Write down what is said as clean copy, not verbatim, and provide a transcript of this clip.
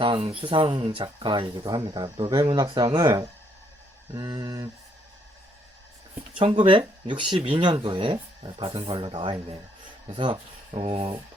수상 작가이기도 합니다. 노벨문학상을 1962년도에 받은 걸로 나와 있네요. 그래서